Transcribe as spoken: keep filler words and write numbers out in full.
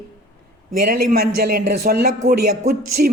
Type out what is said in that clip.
விரலி மஞ்சள் என்று சொல்லக்கூடிய குச்சி.